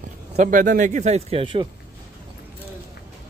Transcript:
सब बेदन एक ही साइज़ के है। शो।